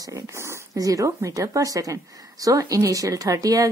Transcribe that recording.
Second, 0 metre per second. So initial 30 uh.